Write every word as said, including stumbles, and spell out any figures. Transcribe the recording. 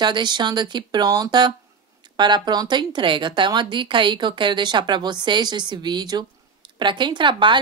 Já deixando aqui pronta para a pronta entrega, tá? É uma dica aí que eu quero deixar para vocês nesse vídeo. Para quem trabalha